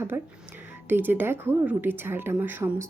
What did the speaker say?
খাবার। তো এই যে দেখো রুটির ঝালটা আমার সমস্ত।